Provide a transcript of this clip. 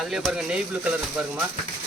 அதுலேயே பாருங்க, navy blue colour இருக்கு பாருங்கம்மா.